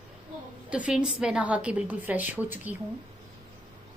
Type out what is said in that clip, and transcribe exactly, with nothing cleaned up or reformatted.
तो फ्रेंड्स, मैं नहा के बिल्कुल फ्रेश हो चुकी हूँ।